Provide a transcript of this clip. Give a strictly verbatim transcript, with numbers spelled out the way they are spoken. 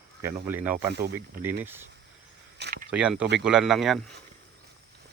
Yan o, malinaw pa ang tubig, malinis. So yan, tubig ulan lang yan.